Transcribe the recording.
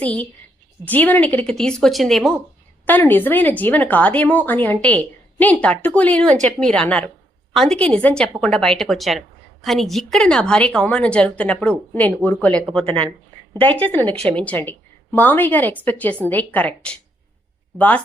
జీవనని ఇక్కడికి తీసుకొచ్చిందేమో, తను నిజమైన జీవన కాదేమో అని అంటే నేను తట్టుకోలేను అని చెప్పి మీరు అన్నారు. అందుకే నిజం చెప్పకుండా బయటకు వచ్చాను. కానీ ఇక్కడ నా భార్యకు అవమానం జరుగుతున్నప్పుడు నేను ఊరుకోలేకపోతున్నాను. దయచేసి నన్ను క్షమించండి. మామయ్య గారు ఎక్స్పెక్ట్ చేసిందే కరెక్ట్.